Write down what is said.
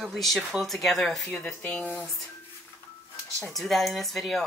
We should pull together a few of the things. Should I do that in this video?